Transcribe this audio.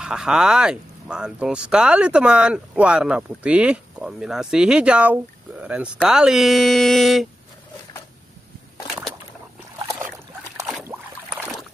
Hai, mantul sekali teman. Warna putih kombinasi hijau. Keren sekali.